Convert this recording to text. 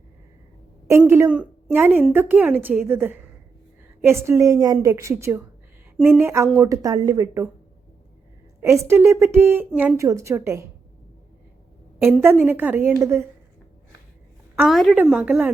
എങ്കിലും ഞാൻ എന്തൊക്കെയാണ് ചെയ്തത്? എസ്റ്റലയെ ഞാൻ രക്ഷിച്ചു, നിന്നെ അങ്ങോട്ട് തള്ളിവിട്ടു. എസ്റ്റലയെ പറ്റി ഞാൻ ചോദിച്ചോട്ടെ? എന്താ നിനക്കറിയേണ്ടത്? ആരുടെ മകളാണ്?